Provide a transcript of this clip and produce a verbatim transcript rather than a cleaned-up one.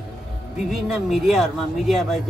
विभिन्न मिडियाहरूमा मिडियामा।